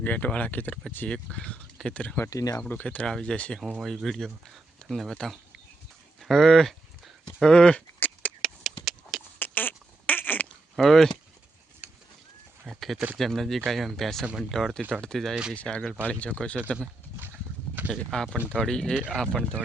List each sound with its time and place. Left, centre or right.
0.0 s speech: left
2.3 s speech: left
2.6 s speech: left
3.6 s speech: centre
6.1 s livestock: centre
7.4 s speech: centre
7.9 s a sound: left
8.4 s a sound: centre
9.4 s a sound: left
10.8 s speech: centre
12.6 s speech: centre
14.8 s speech: right
15.0 s speech: centre
17.9 s speech: centre